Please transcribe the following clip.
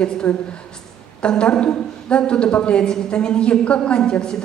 Соответствует стандарту, да, то добавляется витамин Е как антиоксидант.